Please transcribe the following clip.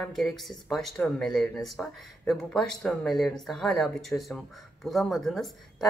Gereksiz baş dönmeleriniz var ve bu baş dönmelerinizde hala bir çözüm bulamadınız.